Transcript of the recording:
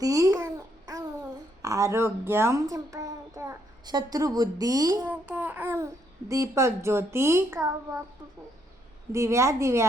आरोग्यम शत्रुबुद्धी Deepak ज्योती दिव्या दिव्या.